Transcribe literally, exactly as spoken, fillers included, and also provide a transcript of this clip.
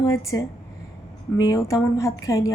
হয়েছে, মেয়েও তেমন ভাত খায়নি।